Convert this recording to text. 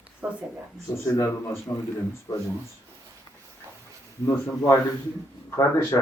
Sosyal yardım. Sosyal Yardımlaşma Müdürümüz, bacımız. Bundan sonra bu aile bizim kardeş.